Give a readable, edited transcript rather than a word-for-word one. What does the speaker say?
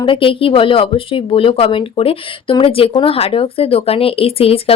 তোমরা কে কী বলো অবশ্যই বলো কমেন্ট করে। তোমরা যে কোনো হার্ডওয়ার্কসের দোকানে এই সিরিজ।